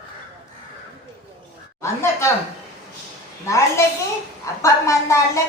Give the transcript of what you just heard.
வணக்கம். நாளைக்கு அப்பா அம்மா.